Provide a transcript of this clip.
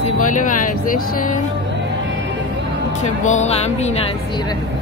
فستیوال ورزشه که واقعا بی‌نظیره.